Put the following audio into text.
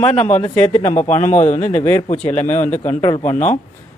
மாதிரி நம்ம வந்து சேர்த்துட்டு நம்ம பண்ணும்போது வந்து இந்த வேர்பூச்சி எல்லாமே வந்து கண்ட்ரோல் பண்ணோம்.